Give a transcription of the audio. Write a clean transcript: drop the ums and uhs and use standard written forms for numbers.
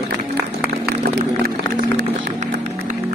Благодарю. Спасибо большое.